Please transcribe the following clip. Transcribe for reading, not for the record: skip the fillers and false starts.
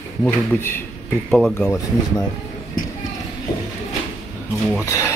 Может быть, предполагалось, не знаю. Вот.